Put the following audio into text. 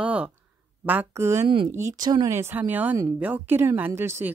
막근 2,000원에 사면 몇 개를 만들 수